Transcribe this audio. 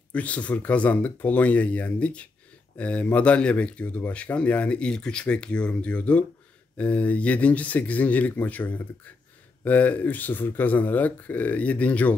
3-0 kazandık. Polonya'yı yendik. Madalya bekliyordu başkan. Yani ilk 3 bekliyorum diyordu. 7. 8. Lig maçı oynadık. Ve 3-0 kazanarak 7. olduk.